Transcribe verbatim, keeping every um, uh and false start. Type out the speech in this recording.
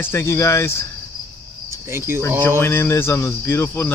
Thank you guys Thank you for all. Joining this on this beautiful night.